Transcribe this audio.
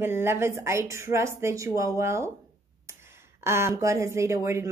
Beloveds, I trust that you are well. God has laid a word in